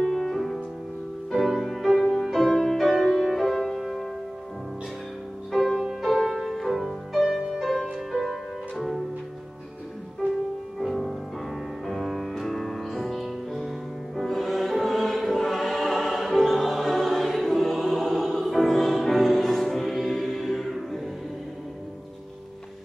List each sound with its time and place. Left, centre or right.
0.0 s music: centre
5.5 s music: centre
5.8 s music: centre
10.2 s music: right
10.9 s music: centre